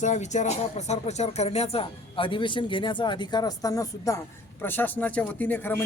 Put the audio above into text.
विचाराचा प्रसार प्रचार करण्याचा, अधिवेशन घेण्याचा अधिकार असताना सुद्धा प्रशासनाच्या वतीने खरं.